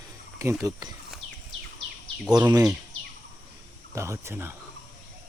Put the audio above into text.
কিন্তু গরমে তা হচ্ছে না।